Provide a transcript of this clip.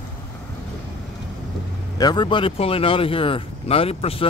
Everybody pulling out of here, 90%